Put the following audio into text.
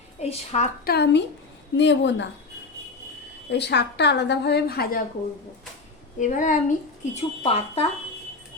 এই শাকটা আমি নেব না, এই শাকটা আলাদাভাবে ভাজা করব। এবারে আমি কিছু পাতা।